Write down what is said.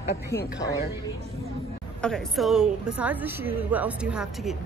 A pink color. Okay, so besides the shoes, what else do you have to get